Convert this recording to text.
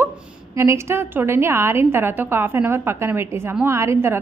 Next చూడండి, ఆరిన తర్వాత ఒక half an hour పక్కన పెట్టేసాము. ఆరిన తర్వాత.